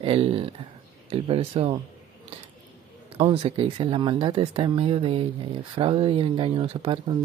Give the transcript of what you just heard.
El verso 11 que dice: la maldad está en medio de ella, y el fraude y el engaño no se apartan.